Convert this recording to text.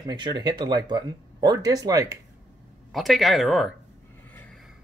Make sure to hit the like button or dislike. I'll take either or.